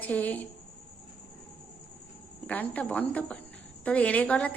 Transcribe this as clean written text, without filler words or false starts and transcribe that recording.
গানটা বন্ধ কর না, তোর এড়ে গলাতে।